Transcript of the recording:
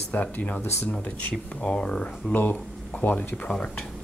That, you know, this is not a cheap or low quality product.